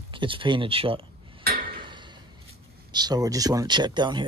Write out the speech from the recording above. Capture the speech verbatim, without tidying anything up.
It's painted shut. So we just wanna check down here.